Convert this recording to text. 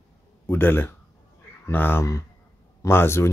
Udele na Maazị.